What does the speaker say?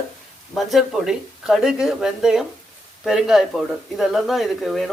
மஞ்சள் பொடி, கடுகு, வெந்தயம், பெருங்காய பவுடர், இதெல்லாம் தான் இதுக்கு வேணும்.